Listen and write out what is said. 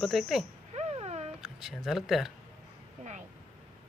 होतं ते? अच्छा, झालं का तयार? नाही.